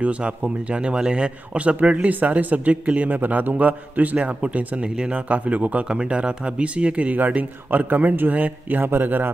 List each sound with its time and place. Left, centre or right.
0.0 s a man's voice: right
4.9 s a man's voice: centre
5.3 s a man's voice: right